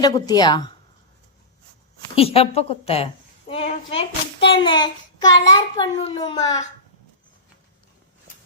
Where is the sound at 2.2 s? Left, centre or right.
Left.